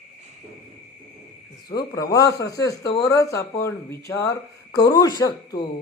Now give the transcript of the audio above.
So प्रवास असेस्तवरच आपण विचार करू शकतो.